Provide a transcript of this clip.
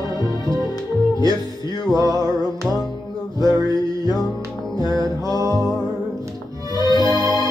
If you are among the very young at heart.